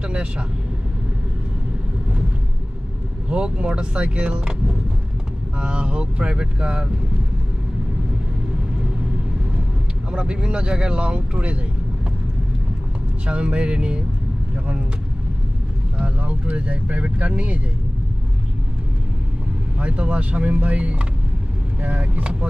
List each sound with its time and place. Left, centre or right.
3.3 s speech: right
5.6 s speech: right
10.1 s speech: right
13.3 s speech: right
16.0 s speech: right
19.8 s speech: right
22.2 s speech: right